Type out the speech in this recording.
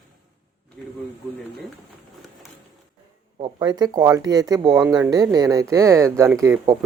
జీడి గుండె అండి. పప్పు అయితే క్వాలిటీ అయితే బాగుందండి. నేనైతే దానికి పప్పు.